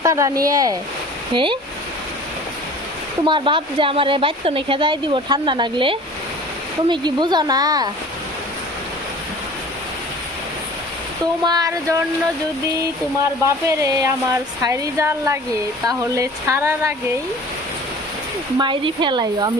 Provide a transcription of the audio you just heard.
তারা নিয়ে। হ্যাঁ, তোমার বাপ যে আমার বাচ্চা খেদাই দিব ঠান্ডা লাগলে, তুমি কি বুঝো না? তোমার জন্য যদি তোমার বাপেরে আমার সাইরি জাল লাগে, তাহলে ছাড়ার আগেই মাইরি ফেলাই আমি।